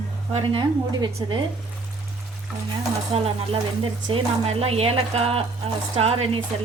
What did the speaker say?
பாருங்க, மூடி வச்சது பாருங்க, மசாலா நல்லா வெந்துருச்சு. நம்ம எல்லாம் ஏலக்காய், ஸ்டார் அனீஸ்.